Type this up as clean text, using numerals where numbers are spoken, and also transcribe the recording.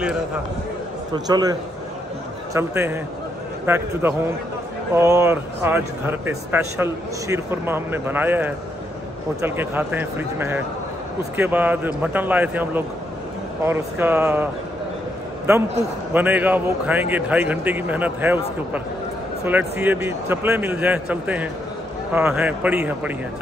ले रहा था। तो चलो चलते हैं back to the home. और आज घर पे स्पेशल शीर खुरमा हमने बनाया है, वो चल के खाते हैं, फ्रिज में है। उसके बाद मटन लाए थे हम लोग और उसका दम पुख बनेगा, वो खाएंगे। 2.5 घंटे की मेहनत है उसके ऊपर। So let's see, अभी चप्पलें मिल जाएं, चलते हैं। हाँ हैं, पड़ी हैं, पड़ी हैं।